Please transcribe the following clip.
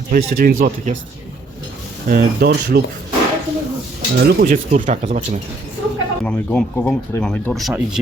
29 zł jest. Dorsz lub udziec kurczaka, zobaczymy. Mamy gołąbkową, tutaj mamy dorsza i